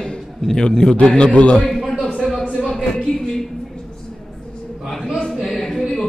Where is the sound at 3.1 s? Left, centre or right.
Left.